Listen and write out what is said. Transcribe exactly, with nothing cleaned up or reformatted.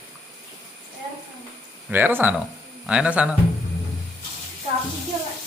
വേറെ സാധനമോ? അതിനാ സാധനം? കാപ്പിക്കുള്ള.